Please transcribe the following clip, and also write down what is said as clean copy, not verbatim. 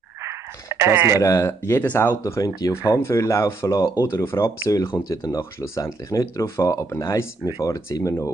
Dass man jedes Auto könnte auf Hanföl laufen lassen oder auf Rapsöl, kommt ja dann nachher schlussendlich nicht drauf an. Aber nein, wir fahren jetzt immer noch.